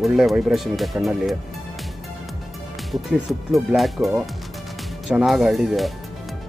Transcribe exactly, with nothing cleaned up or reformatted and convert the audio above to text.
ಒಳ್ಳೆ ವೈಬ್ರೇಷನ್ ಇದೆ ಕಣ್ಣಲ್ಲಿ. ಪುತ್ಲಿ ಸುತ್ತಲೂ ಬ್ಲ್ಯಾಕು ಚೆನ್ನಾಗಿ ಹರಡಿದೆ.